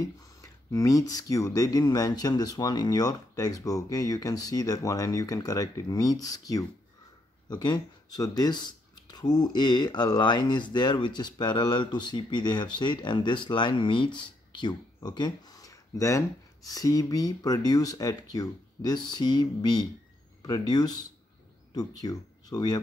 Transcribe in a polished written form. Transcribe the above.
Meets Q. They didn't mention this one in your textbook. Okay, you can see that one and you can correct it. Meets Q. Okay, so this through A line is there which is parallel to CP, they have said, and this line meets Q. Okay, then CB produce at Q. This CB produce to Q. So we have